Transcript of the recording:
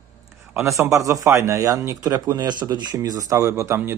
One są bardzo fajne. Ja niektóre płyny jeszcze do dzisiaj mi zostały, bo tam nie